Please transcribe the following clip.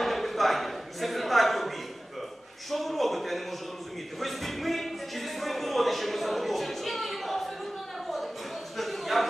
Питання. Секретар побіг. Що ви робите, я не можу зрозуміти. Ви з людьми чи зі своїми родичами забудовниками? Чичило йому абсолютно не родич. Я